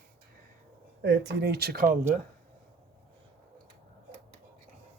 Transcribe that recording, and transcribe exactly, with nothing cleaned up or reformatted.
Evet, yine içi kaldı.